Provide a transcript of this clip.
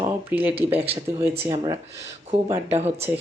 সব রিলেটিভ একসাথে হয়েছি আমরা, খুব আড্ডা হচ্ছে।